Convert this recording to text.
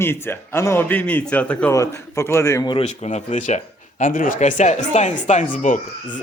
Обійміться. Ану, обійміться, отако от, поклади йому ручку на плече. Андрюшка, стань збоку.